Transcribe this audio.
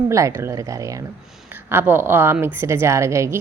സിമ്പിളായിട്ടുള്ളൊരു കറിയാണ്. അപ്പോൾ ആ മിക്സിയുടെ ജാറ് കഴുകി.